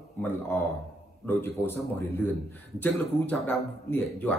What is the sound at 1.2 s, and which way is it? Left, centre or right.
Speech, centre.